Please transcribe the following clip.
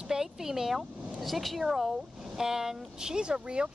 Spayed female, 6-year-old, and she's a real